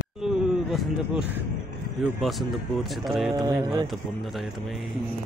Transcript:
बसन्तपुर। यो बसन्तपुर क्षेत्र एकदमै महत्त्वपूर्ण र एकदमै।